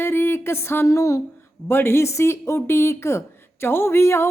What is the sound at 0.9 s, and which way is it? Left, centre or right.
Speech, left.